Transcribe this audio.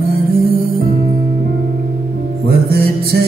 Where they take.